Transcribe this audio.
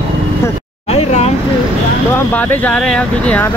भाई राम से। तो हम वापस जा रहे हैं क्योंकि यहाँ पे।